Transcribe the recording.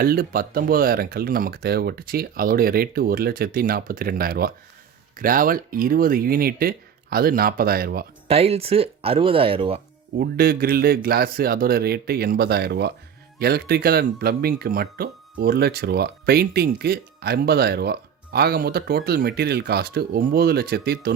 கல் 19,000 கல் நமக்கு தேவைப்பட்டுச்சு. அதோடைய ரேட்டு 1,42,000 ரூபா. கிராவல் 20 யூனிட்டு, அது 40,000 ரூபா. டைல்ஸு 60,000 ரூபா. வுட்டு, கிரில்லு, கிளாஸு அதோட ரேட்டு 80,000 ரூபா. எலக்ட்ரிக்கல் அண்ட் ப்ளம்பிங்க்கு மட்டும் 1,00,000 ரூபா. பெயிண்டிங்க்கு 50,000 ரூபா. ஆக மொத்தம் total material cost 9,90.